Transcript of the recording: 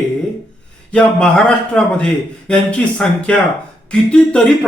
या महाराष्ट्रामध्ये यांची संख्या कितीतरी.